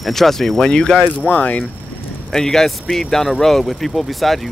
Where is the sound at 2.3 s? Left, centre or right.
Centre.